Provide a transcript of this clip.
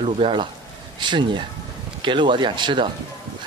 路边了，是你给了我点吃的。